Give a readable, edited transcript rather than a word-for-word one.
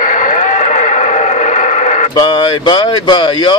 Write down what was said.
Bye, bye, bye, יא.